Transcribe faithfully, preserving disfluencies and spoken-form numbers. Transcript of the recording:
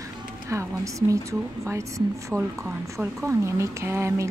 ها هو مسميتو Weizen Vollkorn. Vollkorn يعني كامل.